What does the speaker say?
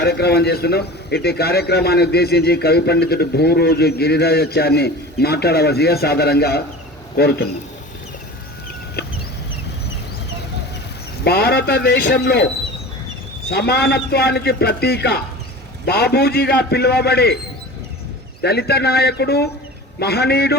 కార్యక్రమం చేస్తున్నాం. ఇటు కార్యక్రమాన్ని ఉద్దేశించి కవి పండితుడు భూరోజు గిరిరాజాచార్ని మాట్లాడవలసిగా సాధారణంగా కోరుతున్నాం. భారతదేశంలో సమానత్వానికి ప్రతీక బాబూజీగా పిలువబడే దళిత నాయకుడు, మహనీయుడు.